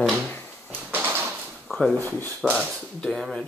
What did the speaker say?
And quite a few spots damaged.